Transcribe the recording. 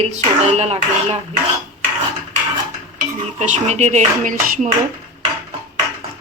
तेल सोडायला लागलेलं आहे आणि काश्मीरी रेड मिर्चमुळं.